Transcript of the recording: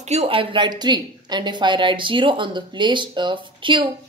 Q, I will write 3, and if I write 0 on the place of Q,